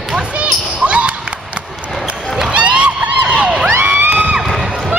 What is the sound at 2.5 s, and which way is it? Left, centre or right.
Crowd, right.